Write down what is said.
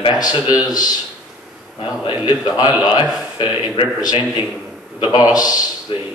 Ambassadors, well, they live the high life in representing the boss, the